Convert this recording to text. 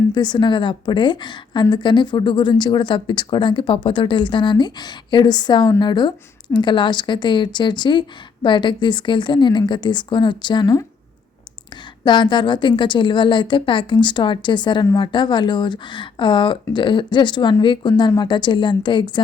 తినిపిస్తున్నా కదా అప్పుడే, అందుకని ఫుడ్ గురించి కూడా తప్పించుకోవడానికి పప్పతోటి వెళ్తానని ఏడుస్తూ ఉన్నాడు. ఇంకా లాస్ట్కి అయితే ఏడ్చేడ్చి బయటకు తీసుకెళ్తే నేను ఇంకా తీసుకొని వచ్చాను. దాని తర్వాత ఇంకా చెల్లి వాళ్ళు అయితే ప్యాకింగ్ స్టార్ట్ చేశారనమాట. వాళ్ళు జస్ట్ 1 వీక్ ఉందనమాట చెల్లి అంతే ఎగ్జామ్.